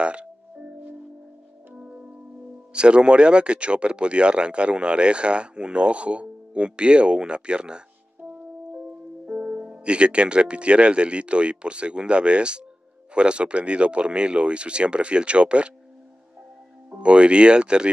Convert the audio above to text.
Se rumoreaba que Chopper podía arrancar una oreja, un ojo, un pie o una pierna, y que quien repitiera el delito y por segunda vez fuera sorprendido por Milo y su siempre fiel Chopper, oiría el terrible